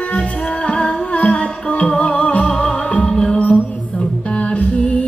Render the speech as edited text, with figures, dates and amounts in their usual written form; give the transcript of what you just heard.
ชาติก่อน น้องสบตาพี่